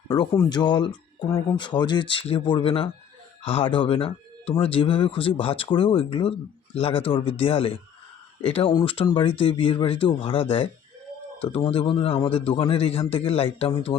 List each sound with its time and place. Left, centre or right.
0.1 s speech: centre
11.4 s speech: left